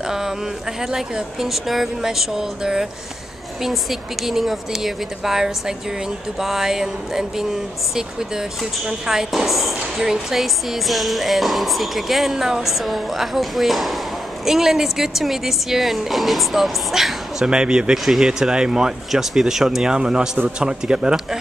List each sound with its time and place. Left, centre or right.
0.0 s a sound: centre
0.7 s speech: centre
17.5 s speech: centre
17.9 s speech: centre